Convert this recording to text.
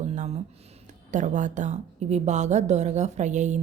తర్వాత ఇవి బాగా దోరగా ఫ్రై అయిన.